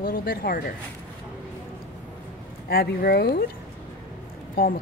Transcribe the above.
Little bit harder. Abbey Road, Paul.